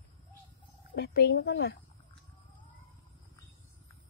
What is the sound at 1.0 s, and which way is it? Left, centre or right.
Speech, left.